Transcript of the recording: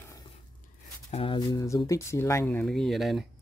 Dung tích xi lanh là nó ghi ở đây này.